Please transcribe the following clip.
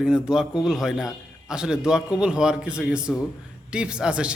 কিন্তু দোয়া কবুল হয় না। আসলে দোয়া কবুল হওয়ার কিছু কিছু টিপস আছে।